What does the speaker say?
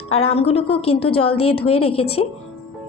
আর আমগুলোকেও কিন্তু জল দিয়ে ধুয়ে রেখেছি।